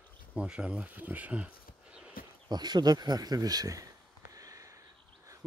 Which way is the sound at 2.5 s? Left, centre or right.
Right.